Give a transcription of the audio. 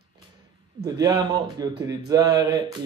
Vediamo di utilizzare